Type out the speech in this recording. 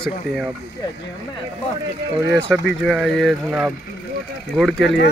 सकते हैं आप। और ये सभी जो है ये जनाब गुड़ के लिए।